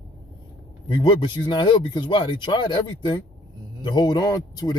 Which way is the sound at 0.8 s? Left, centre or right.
Centre.